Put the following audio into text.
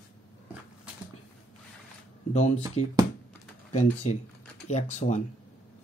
Domestic pencil X1।